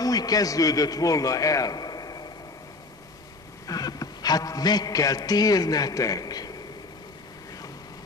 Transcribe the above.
Új kezdődött volna el. Hát meg kell térnetek.